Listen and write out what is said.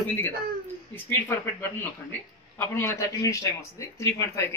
ఉంది కదా, ఈ speed perfect button నొక్కండి. అప్పుడు మన 30 మినిట్స్ టైం వస్తుంది. 3.5.